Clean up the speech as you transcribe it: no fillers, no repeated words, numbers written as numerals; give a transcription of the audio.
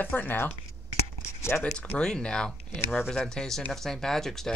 Different now. Yep, it's green now in representation of St. Patrick's Day.